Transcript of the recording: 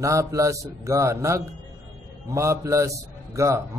ना प्लस गा नग, मा प्लस गा।